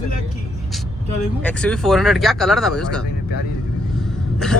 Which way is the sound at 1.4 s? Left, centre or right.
Centre.